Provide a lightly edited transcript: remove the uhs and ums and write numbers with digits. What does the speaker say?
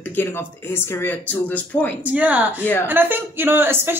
Beginning of his career till this point. Yeah. And I think, you know, especially